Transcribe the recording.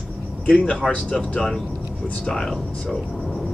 Getting the hard stuff done with style. So.